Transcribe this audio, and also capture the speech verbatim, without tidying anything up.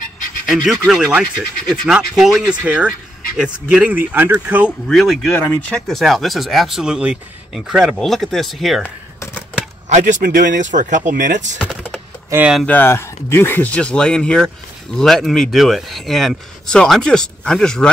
And Duke really likes it. It's not pulling his hair. It's getting the undercoat really good. I mean, check this out. This is absolutely incredible. Look at this here. I've just been doing this for a couple minutes, and uh, Duke is just laying here letting me do it. And so I'm just, I'm just running.